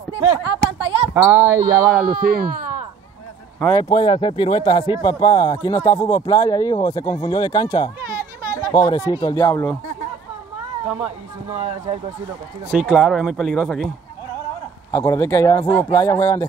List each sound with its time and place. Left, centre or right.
0.1 s a sound: centre
2.1 s speech: right
3.5 s speech: centre
3.9 s speech: centre
11.5 s speech: right
12.7 s speech: centre
14.9 s speech: centre